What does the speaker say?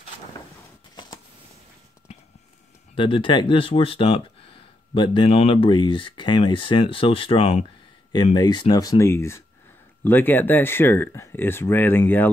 The detectives were stumped, but then on a breeze came a scent so strong it made Snuff sneeze. Look at that shirt. It's red and yellow.